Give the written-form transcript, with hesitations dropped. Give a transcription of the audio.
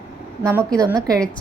നമുക്കിതൊന്ന്.